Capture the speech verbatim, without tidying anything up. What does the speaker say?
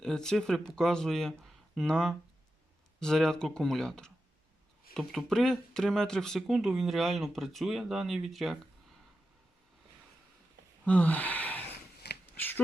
Цифри показує на зарядку акумулятора. Тобто при три метри в секунду він реально працює, даний вітряк. Що